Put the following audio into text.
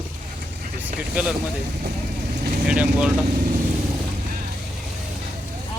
Biscuit कलरमध्ये, medium गोल्डा.